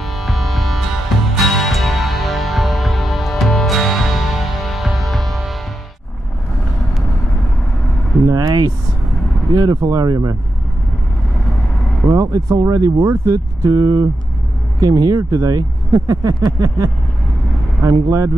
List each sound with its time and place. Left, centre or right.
0.0 s music: centre
8.3 s speech: right
12.1 s speech: right
17.8 s speech: right